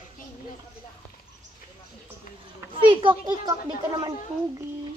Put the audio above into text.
Ikak, ikak, di ka naman pugi.